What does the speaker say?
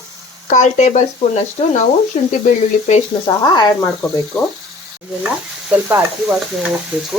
1/4 table ಸ್ಪೂನಷ್ಟು ನಾವು ಶುಂಠಿ ಬೆಳ್ಳುಳ್ಳಿ ಪೇಸ್ಟ್ನು ಸಹ ಆ್ಯಡ್ ಮಾಡ್ಕೋಬೇಕು. ಇದೆಲ್ಲ ಸ್ವಲ್ಪ ಹಸಿ ವಾಸನೆ ಹೋಗಬೇಕು.